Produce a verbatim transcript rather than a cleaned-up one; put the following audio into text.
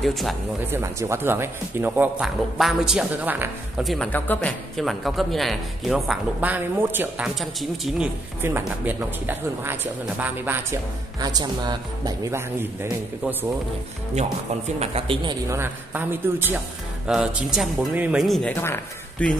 Tiêu chuẩn, còn cái phiên bản chìa khóa thường ấy thì nó có khoảng độ ba mươi triệu thôi các bạn ạ. Còn phiên bản cao cấp này, phiên bản cao cấp như này thì nó khoảng độ ba mươi mốt triệu tám trăm chín mươi chín nghìn. Phiên bản đặc biệt nó chỉ đắt hơn có hai triệu hơn là ba mươi ba triệu hai trăm bảy mươi ba nghìn. Đấy là những cái con số nhỏ. Còn phiên bản cá tính này thì nó là ba mươi tư triệu chín trăm bốn mươi mấy nghìn đấy các bạn ạ. Tùy.